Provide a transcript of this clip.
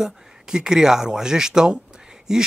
que criaram a gestão e